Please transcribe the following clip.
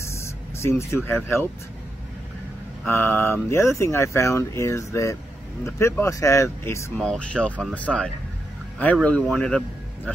Seems to have helped. The other thing I found is that the Pitboss has a small shelf on the side. I really wanted a